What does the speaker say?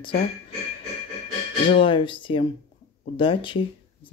Желаю всем удачи.